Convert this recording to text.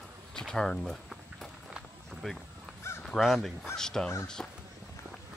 To turn the big grinding stones.